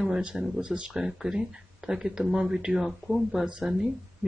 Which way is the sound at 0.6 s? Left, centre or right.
Centre.